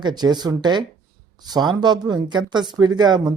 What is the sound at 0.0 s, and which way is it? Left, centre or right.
Speech, centre.